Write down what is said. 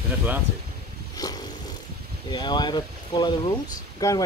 You're not allowed to. Yeah, I ever follow the rules? Going away.